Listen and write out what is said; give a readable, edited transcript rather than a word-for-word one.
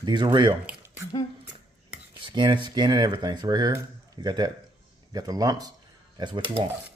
These are real. Skin and everything. So right here, you got that, you got the lumps. That's what you want.